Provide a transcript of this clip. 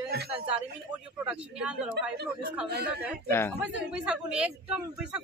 जोंना जारिमिन audio प्रडाक्सननि आन्दारावहाय produce खालामनाय जादों। ओमफ्राय जों बैसागुनि एकदम बैसागु।